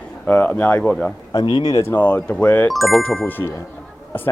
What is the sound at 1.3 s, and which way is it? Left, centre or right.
Speech, left.